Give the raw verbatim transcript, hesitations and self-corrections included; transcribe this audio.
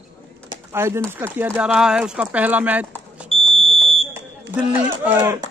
आयोजन इसका किया जा रहा है। उसका पहला मैच दिल्ली और।